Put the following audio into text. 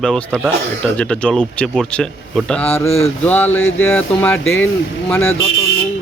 ব্যবস্থাটা, এটা যেটা জল উপচে পড়ছে ওটা। আর জল এই যে তোমার ড্রেন, মানে যত নোংরা।